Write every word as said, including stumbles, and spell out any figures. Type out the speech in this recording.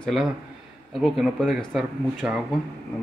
Ensalada, algo que no puede gastar mucha agua.